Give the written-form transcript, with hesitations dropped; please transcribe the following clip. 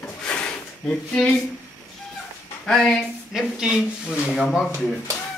Les petits. Allez, les petits. Oui, il en manque deux.